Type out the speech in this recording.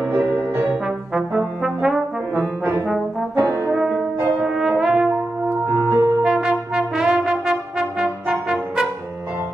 (no speech)